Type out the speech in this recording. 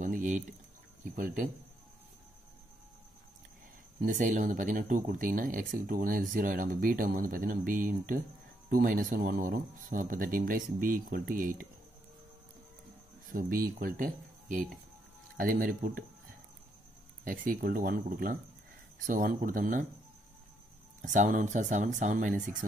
வந்து 8 equal to இந்த சைடில் வந்து பார்த்தீங்கன்னா 2 கொடுத்தீங்கன்னா எக்ஸுக்கு 2 கொடுத்தா இது 0 ஆகிடும். அப்போ பி டேர்ம் வந்து பார்த்தீங்கன்னா b into 2 minus 1 1 வரும். ஸோ அப்போ that implies b equal to 8. So b equal to 8. அதே மாதிரி put x equal to 1 கொடுக்கலாம். ஸோ 1 கொடுத்தோம்னா 7 1 are 7, 7 minus 6.